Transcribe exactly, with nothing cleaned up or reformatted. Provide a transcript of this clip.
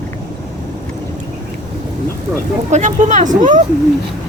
Huwag ka nang pumasok.